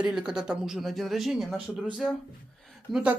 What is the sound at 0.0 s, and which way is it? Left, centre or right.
Speech, centre.